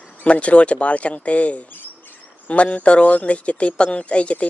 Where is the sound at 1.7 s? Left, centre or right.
Left.